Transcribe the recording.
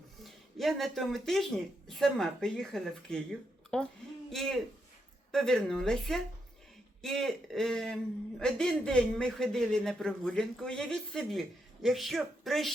Я на тому тижні сама поїхала в Київ О. і повернулася. І один день ми ходили на прогулянку. Уявіть собі, якщо пройшло.